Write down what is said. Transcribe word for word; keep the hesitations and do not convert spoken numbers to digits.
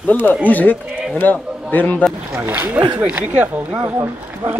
والله وجهك هنا داير نظر. Wait, wait, be careful, be careful.